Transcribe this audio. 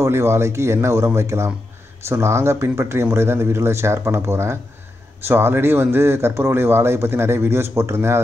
வாழைக்கு என்ன உரம் வைக்கலாம்? ஸோ நாங்கள் பின்பற்றிய முறை தான் இந்த வீடியோவில் ஷேர் பண்ண போகிறேன். ஸோ ஆல்ரெடி வந்து கற்பூரவள்ளி வாழையை பற்றி நிறைய வீடியோஸ் போட்டிருந்தேன்.